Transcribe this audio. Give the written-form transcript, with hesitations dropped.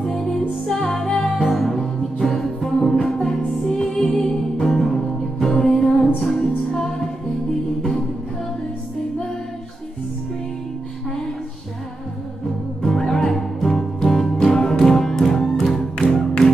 Inside out, you're driving from the backseat. You're holding on too tightly. The colors they merge, they scream and shout. All right.